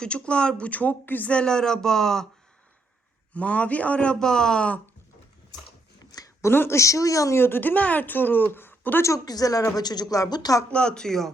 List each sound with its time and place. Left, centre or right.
0.0 s speech: centre
3.3 s speech: centre
6.1 s a sound: left
6.4 s speech: left
7.3 s speech: left
9.0 s speech: left
10.7 s speech: centre